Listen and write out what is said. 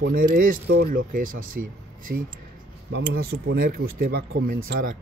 Poner esto lo que es así, ¿sí? Vamos a suponer que usted va a comenzar.